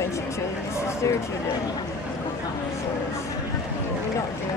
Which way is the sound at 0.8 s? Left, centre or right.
Left.